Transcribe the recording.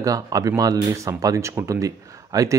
అభిమానుల్ని సంపాదించుకుంటుంది. అయితే.